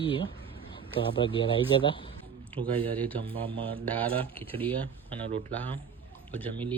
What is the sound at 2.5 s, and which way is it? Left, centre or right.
Speech, right.